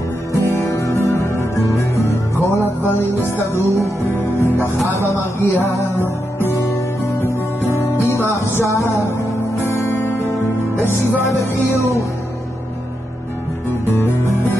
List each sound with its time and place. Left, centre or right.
0.3 s music: left
2.8 s music: left
4.4 s speech: left
5.4 s music: left
7.8 s music: left
8.4 s music: left
13.8 s music: left